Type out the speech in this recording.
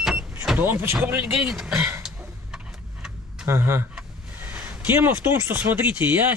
Что-то лампочка, блядь, горит. Ага. Тема в том, что, смотрите, я